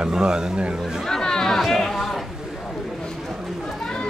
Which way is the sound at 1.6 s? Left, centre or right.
Centre.